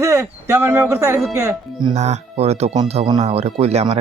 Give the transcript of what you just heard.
তুই আমার মেয়ে করতে আইছিস কে? না, ওরে তো কোন যাবো না, ওরে কইলে আমার।